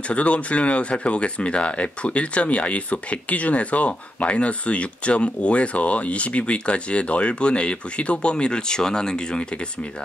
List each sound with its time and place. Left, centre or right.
0.1 s speech: left